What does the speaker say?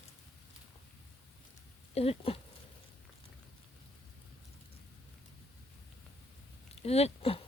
อึด อึด